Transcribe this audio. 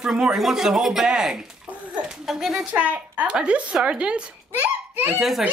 For more. He wants the whole bag. I'm going to try. Are these sardines? It tastes like